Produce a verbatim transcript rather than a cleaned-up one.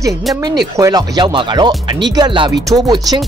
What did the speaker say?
ချိန်နှစ်မိနစ်ခွဲလောက်အရောက်မှာကတော့အနီးကပ်လာပြီးထိုးဖို့ချင်း